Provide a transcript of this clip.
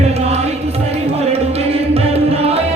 ಬೆಳಗಾಯಿತು ಸರಿ ಹೊರಡುವೆನೆಂದರು. ರಾಯ.